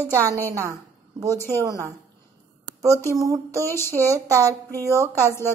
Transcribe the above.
জানে না, বোঝেও না। প্রতি মুহূর্তই সে তার প্রিয় কাজলা।